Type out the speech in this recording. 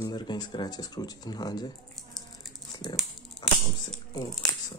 अंदर कहीं स्क्रैचेस स्क्रूचेस ना आ जाए, इसलिए आराम से। ओ।